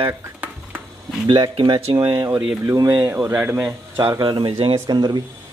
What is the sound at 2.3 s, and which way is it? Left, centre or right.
Speech, right.